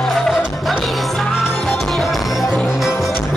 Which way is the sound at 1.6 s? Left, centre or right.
Centre.